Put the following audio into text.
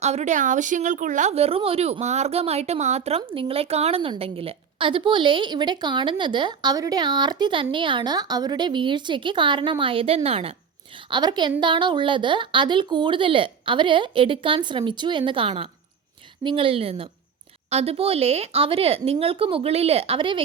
അവരുടെ ആവശ്യങ്ങൾക്കുള്ള വെറും ഒരു മാർഗമായിട്ട് മാത്രം നിങ്ങളെ കാണുന്നുണ്ടെങ്കിൽ. അതുപോലെ ഇവിടെ കാണുന്നത് അവരുടെ ആർത്തി തന്നെയാണ് അവരുടെ വീഴ്ചയ്ക്ക് കാരണമായതെന്നാണ്. അവർക്ക് എന്താണോ ഉള്ളത് അതിൽ കൂടുതൽ അവർ എടുക്കാൻ ശ്രമിച്ചു എന്ന് കാണാം നിങ്ങളിൽ നിന്നും. അതുപോലെ അവർ നിങ്ങൾക്ക് മുകളിൽ അവരെ.